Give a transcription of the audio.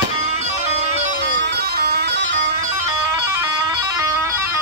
(no speech)